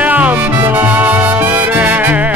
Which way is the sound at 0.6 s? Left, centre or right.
Right.